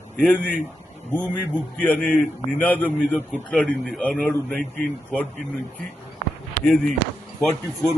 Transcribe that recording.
ఏది భూమి భుక్తి అనే నినాదం మీద కొట్లాడింది ఆనాడు 1940 నుంచి ఏది 44.